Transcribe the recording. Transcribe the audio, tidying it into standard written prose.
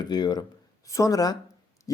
Diliyorum. Sonra.